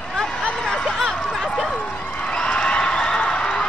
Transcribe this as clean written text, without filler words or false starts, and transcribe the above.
Up, up, Nebraska, up, Nebraska.